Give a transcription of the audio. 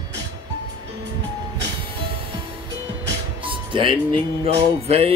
Standing ovation.